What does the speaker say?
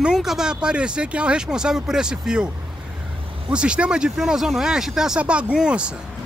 Nunca vai aparecer quem é o responsável por esse fio. O sistema de fio na Zona Oeste tem essa bagunça.